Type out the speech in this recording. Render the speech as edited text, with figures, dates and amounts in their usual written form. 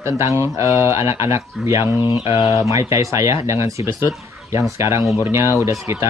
Tentang anak-anak yang Maitai saya dengan si Besut yang sekarang umurnya udah sekitar